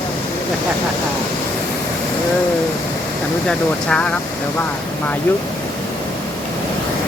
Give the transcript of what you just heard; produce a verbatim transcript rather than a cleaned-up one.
เอออันนู้นจะโดดช้าครับ แต่ว่ามาเยอะ